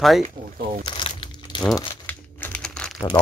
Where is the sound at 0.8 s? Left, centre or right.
Left.